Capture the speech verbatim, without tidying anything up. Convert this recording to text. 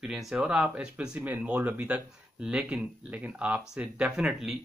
Experience है और आप H P L C में इन्वॉल्व अभी तक, लेकिन लेकिन आपसे डेफिनेटली।